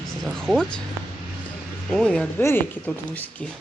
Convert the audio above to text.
Заходь. Ой, а двері які тут вузькі.